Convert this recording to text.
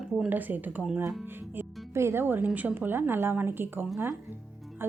பூண்டை சேர்த்துக்கோங்க. இப்போ இதை ஒரு நிமிஷம் போல் நல்லா வணக்கிக்கோங்க.